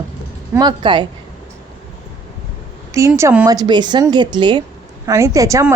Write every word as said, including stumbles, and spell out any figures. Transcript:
मग काय, तीन चम्मच बेसन घेतले आणि त्याच्यामध्ये.